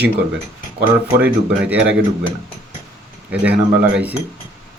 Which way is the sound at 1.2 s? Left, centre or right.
Centre.